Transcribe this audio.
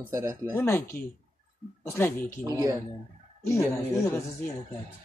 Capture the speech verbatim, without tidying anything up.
Szeretlek. Ne menj ki! Azt legyél ki Igen. Élvezd, élvezd az életet.